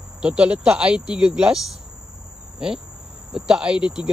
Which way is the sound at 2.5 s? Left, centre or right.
Centre.